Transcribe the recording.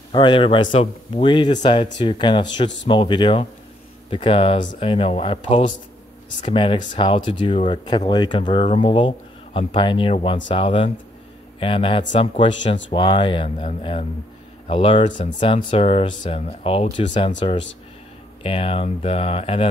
All right, everybody, so we decided to kind of shoot a small video because, you know, I post schematics how to do a catalytic converter removal on Pioneer 1000, and I had some questions why and alerts and sensors and O2 sensors, and then.